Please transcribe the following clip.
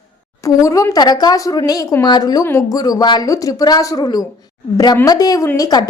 పూర్వం తారకాసురుని కుమారులు ముగ్గురు. వాళ్ళు త్రిపురాసురులు. బ్రహ్మదేవుణ్ణి.